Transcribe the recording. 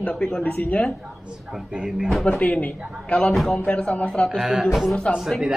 Tapi kondisinya seperti ini. Seperti ini. Kalau di compare sama 170 something.